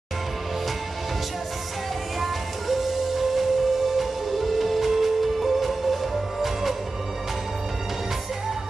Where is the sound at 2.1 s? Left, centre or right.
Centre.